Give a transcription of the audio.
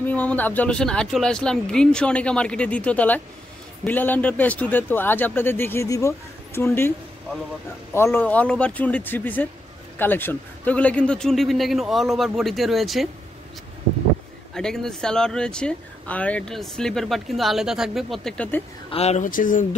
আমি মোহাম্মদ আফজাল হোসেন, আজ চলে আসলাম গ্রিন স্বর্ণিকা মার্কেটের দ্বিতীয় তলায় বিলাল এন্টারপ্রাইজ টুতে। তো আজ আপনাদের দেখিয়ে দিব Chundi all over Chundi three পিসের কালেকশন। তো এগুলো কিন্তু চুন্ডি পিনটা কিন্তু অল ওভার বডিতে রয়েছে, এটা কিন্তু সালোয়ার রয়েছে, আর এটা স্লিপের পার্ট কিন্তু আলাদা থাকবে প্রত্যেকটাতে। আর হচ্ছে।